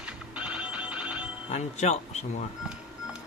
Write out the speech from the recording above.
Hancur semua.